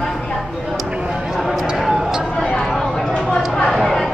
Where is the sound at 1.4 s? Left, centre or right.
Centre.